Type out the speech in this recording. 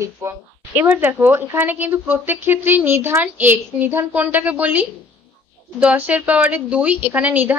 লিখবো। এবার দেখো, এখানে কিন্তু প্রত্যেক ক্ষেত্রেই নিধান এক্স, নিধান কোনটাকে বলি? 10-এর পাওয়ারে 2, এখানে নিধান।